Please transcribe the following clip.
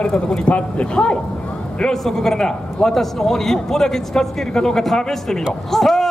れたところに立ってみろ。よし、そこからな、私の方に一歩だけ近づけるかどうか試してみろ。さあ。